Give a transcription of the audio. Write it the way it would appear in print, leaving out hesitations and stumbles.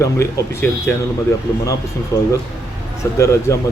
Kamble official चॅनलमध्ये आपलं मनापासून स्वागत. सध्या राज्यामध्ये.